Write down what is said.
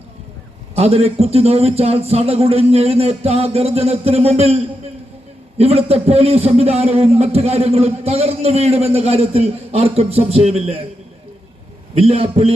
അതിനെ കുത്തി നോവിച്ചാൽ സടകുടഞ്ഞെഴുന്നേറ്റ ആ ഗർജനത്തിന് മുമ്പിൽ ഇവിടുത്തെ പോലീസ് സംവിധാനവും മറ്റു കാര്യങ്ങളും തകർന്നു വീഴുമെന്ന കാര്യത്തിൽ ആർക്കും സംശയമില്ല. വില്യാപ്പള്ളി.